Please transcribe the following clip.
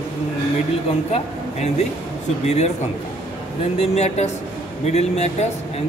Middle concha and the superior concha. Then the meatus, middle meatus and